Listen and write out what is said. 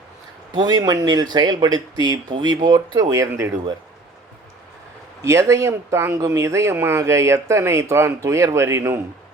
புவி மண்ணில் செயல்படுத்தி புவி போற்ற உயர்ந்திடுவர். எதையும் தாங்கும் இதயமாக எத்தனை தான் துயர்வரினும்.